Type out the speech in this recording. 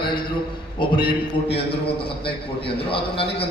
ಹೇಳಿದರು, ಒಬ್ಬರು 8 ಕೋಟಿ ಅಂದರು, ಒಂದು 15 ಕೋಟಿ ಅಂದರು. ಅದು ನನಗೆ.